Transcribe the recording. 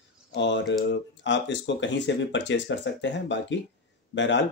और आप इसको कहीं से भी परचेज़ कर सकते हैं। बाकी बहरहाल।